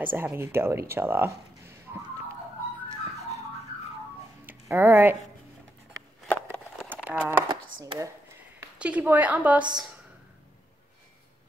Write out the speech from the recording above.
Are having a go at each other. All right. Just need a cheeky boy on bus.